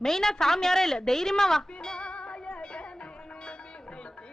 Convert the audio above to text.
மெயினா சாமியாரே இல்ல, தைரியமா வா.